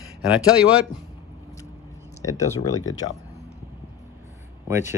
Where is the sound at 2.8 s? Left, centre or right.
Left.